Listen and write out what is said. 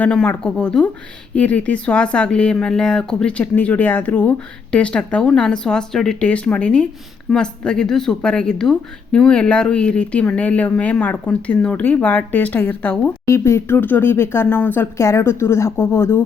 ಮಾಡ್ಕೋಬೋದು. ಈ ರೀತಿ ಸಾಸ್ ಆಗಲಿ, ಆಮೇಲೆ ಕೊಬ್ಬರಿ ಚಟ್ನಿ ಜೋಡಿ ಆದರೂ ಟೇಸ್ಟ್ ಆಗ್ತಾವೆ. ನಾನು ಸಾಸ್ ಜೋಡಿ ಟೇಸ್ಟ್ ಮಾಡೀನಿ, ಮಸ್ತಾಗಿದ್ದು, ಸೂಪರಾಗಿದ್ದು. ನೀವು ಎಲ್ಲರೂ ಈ ರೀತಿ ಮನೆಯಲ್ಲಿ ಒಮ್ಮೆ ಮಾಡ್ಕೊಂಡು ತಿಂದು ನೋಡ್ರಿ, ಭಾಳ ಟೇಸ್ಟ್ ಆಗಿರ್ತಾವು. ಈ ಬೀಟ್ರೂಟ್ ಜೋಡಿ ಬೇಕಾದ್ರೆ ನಾವು ಒಂದು ಸ್ವಲ್ಪ ಕ್ಯಾರೆಟು ತುರಿದು ಹಾಕೋಬೋದು.